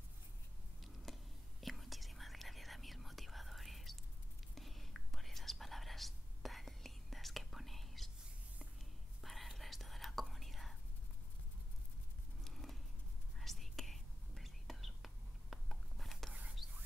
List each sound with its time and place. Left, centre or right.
1.0 s whispering: centre
9.2 s whispering: centre
12.4 s a sound: centre
13.4 s whispering: centre